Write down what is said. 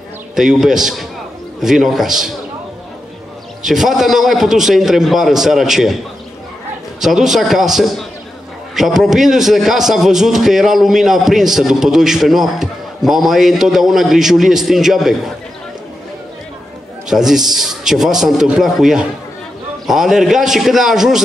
Te iubesc, vino acasă. Și fata n-a mai putut să intre în bar în seara aceea. S-a dus acasă și apropiindu-se de casă a văzut că era lumina aprinsă după 12 noapte. Mama ei întotdeauna grijulie stingea becul. Și a zis, ceva s-a întâmplat cu ea. A alergat și când a ajuns